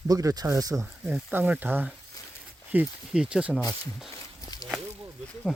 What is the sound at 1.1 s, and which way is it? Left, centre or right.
Speech, right.